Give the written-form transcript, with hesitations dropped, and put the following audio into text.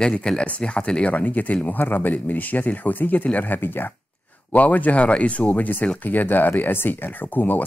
ذلك الأسلحة الإيرانية المهربة للميليشيات الحوثية الإرهابية. ووجه رئيس مجلس القيادة الرئاسي الحكومة.